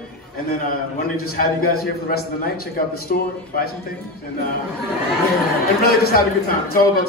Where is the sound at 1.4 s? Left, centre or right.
Left.